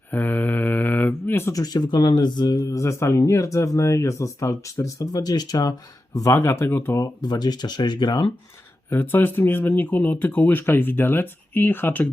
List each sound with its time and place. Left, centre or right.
0.1 s mantra: left
1.5 s speech: left
2.6 s speech: left
6.3 s speech: left
7.0 s speech: left
8.9 s speech: left